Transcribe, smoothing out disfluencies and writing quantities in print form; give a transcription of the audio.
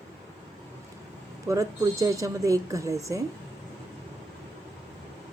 परत पुढच्या ह्याच्यामध्ये एक घालायचं आहे.